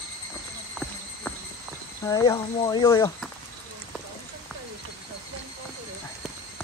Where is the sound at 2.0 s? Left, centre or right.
Centre.